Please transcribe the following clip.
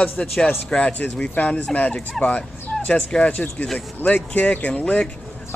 Loves the chest scratches. We found his magic spot. Chest scratches, gives a leg kick and lick.